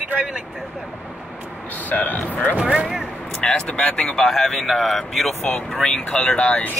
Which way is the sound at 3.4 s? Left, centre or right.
Centre.